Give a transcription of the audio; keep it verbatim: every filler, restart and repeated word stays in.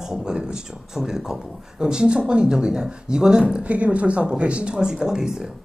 거부가 되는 것이죠. 처분 대득 거부. 그럼 신청권이 인정되냐? 이거는 폐기물 처리사업법에 신청할 수 있다고 돼 있어요.